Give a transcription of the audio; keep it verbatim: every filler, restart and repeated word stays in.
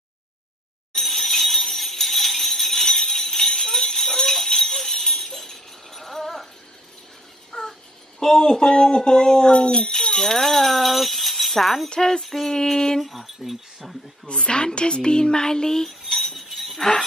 Ho, ho, ho! Girls, Santa's been. I think Santa Claus Santa's been, Miley.